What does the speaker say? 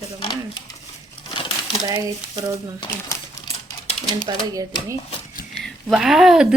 Bag ಐತಿ ಬರೋದು ನೋಡಿ ಫ್ರೆಂಡ್ಸ್, ನೆನಪಾದಾಗ ಹೇಳ್ತೀನಿ. ವಾ.